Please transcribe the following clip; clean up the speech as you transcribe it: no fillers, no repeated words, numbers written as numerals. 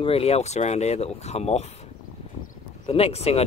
Really else around here that will come off. The next thing I